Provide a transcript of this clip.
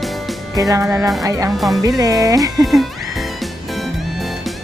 Kailangan na lang ay ang pambili.